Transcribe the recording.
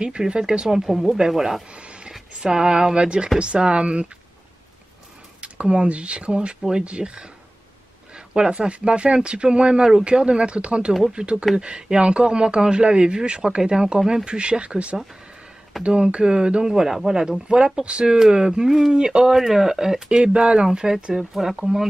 Puis le fait qu'elle soit en promo, ben voilà, ça, on va dire que ça, comment on dit, comment je pourrais dire, voilà, ça m'a fait un petit peu moins mal au cœur de mettre 30 € plutôt que... Et encore, moi, quand je l'avais vu, je crois qu'elle était encore même plus chère que ça. Donc voilà pour ce mini haul Ebal en fait, pour la commande.